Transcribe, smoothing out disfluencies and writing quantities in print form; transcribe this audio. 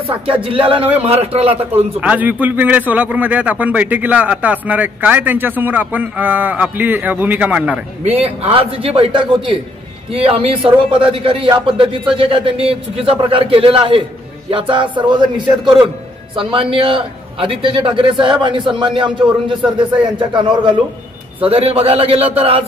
अख्ख्या जिल्ह्याला नव्हे, महाराष्ट्राला आता कळून चुकलं. आज विपुल पिंगळे सोलापूरमध्ये आहेत, आपण बैठकीला आता असणार आहे, काय त्यांच्यासमोर आपण आपली भूमिका मांडणार आहे? मी आज जी बैठक होती ती आम्ही सर्व पदाधिकारी या पद्धतीचं जे काय त्यांनी चुकीचा प्रकार केलेला आहे याचा सर्वजण निषेध करून सन्माननीय आदित्यजी ठाकरे साहेब आणि सन्माननीय आमचे वरुणजी सरदेसाई यांच्या कानावर घालू. सदरील बघायला गेलं तर आज.